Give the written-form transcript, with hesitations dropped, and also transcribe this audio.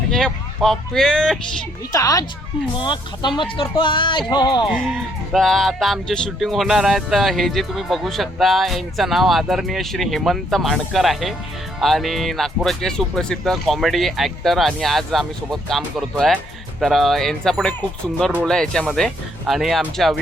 हे पपेश. मी तर आज मग खतमच करतो आज हो. तर आता आमचे शूटिंग होणार आहे. तर हे जे तुम्ही बघू शकता, यांचं नाव आदरणीय श्री हेमंत माणकर आहे आणि नागपुराचे सुप्रसिद्ध कॉमेडी ॲक्टर आणि आज आम्ही सोबत काम करतो आहे. तर यांचा पण एक खूप सुंदर रोल आहे याच्यामध्ये आणि आमच्या.